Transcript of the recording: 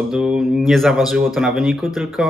Nie zaważyło to na wyniku, tylko